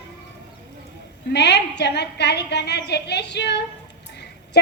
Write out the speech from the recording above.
Ma'am, ચમત્કારિક અનાજ એટલે શું?